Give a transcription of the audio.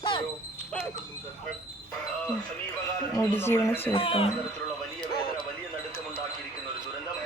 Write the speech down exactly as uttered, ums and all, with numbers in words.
മുടി ചീവണ ചീർപ്പാണ്. വലിയ വേദന, വലിയ നടുക്കമുണ്ടാക്കിയിരിക്കുന്ന ഒരു ദുരന്തം.